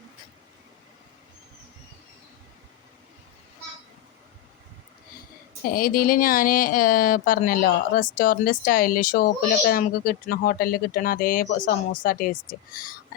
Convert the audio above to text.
ഇതിൽ ഞാൻ പറഞ്ഞല്ലോ, റെസ്റ്റോറൻറ്റ് സ്റ്റൈലിൽ ഷോപ്പിലൊക്കെ നമുക്ക് കിട്ടണ, ഹോട്ടലിൽ കിട്ടണ അതേ സമൂസ ടേസ്റ്റ്.